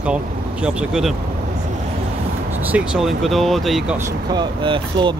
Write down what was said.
On, job's a good one. So seats all in good order. You've got some floor